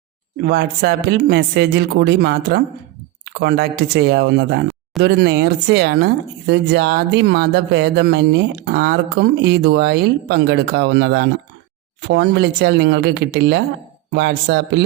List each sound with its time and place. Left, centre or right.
0.4 s speech: right